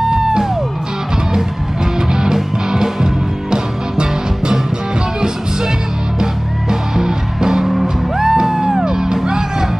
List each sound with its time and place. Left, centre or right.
0.0 s music: centre
2.0 s music: right
6.7 s music: centre
7.6 s music: centre
8.2 s music: centre